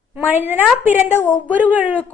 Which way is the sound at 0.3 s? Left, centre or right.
Right.